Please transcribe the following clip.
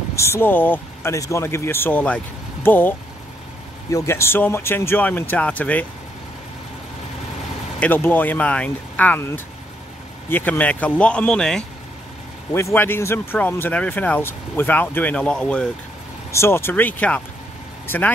Slow, and it's going to give you a sore leg. But you'll get so much enjoyment out of it, it'll blow your mind, and you can make a lot of money with weddings and proms and everything else without doing a lot of work. So to recap, it's a